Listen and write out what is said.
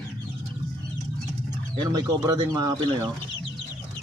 Yan, may cobra din mga Pinoy, oh.